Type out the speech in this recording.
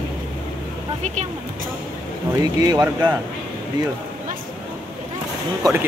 Rafiq yang mana? Oh, iki warga. Deal. Mas. Engkok dikit.